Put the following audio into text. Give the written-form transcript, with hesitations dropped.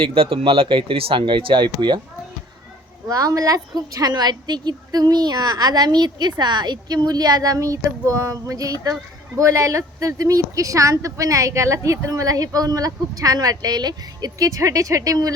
एकदा तुम्हाला काहीतरी सांगायचे, ऐकूया. वा, मला आज खूप छान वाटते की तुम्ही आज आम्ही इतके मुली आज आम्ही इथं म्हणजे इथं बोलायला, तर तुम्ही इतके शांतपणे ऐकायला, हे तर मला हे पाहून मला खूप छान वाटलेलं. इतके छोटे छोटे मुलं.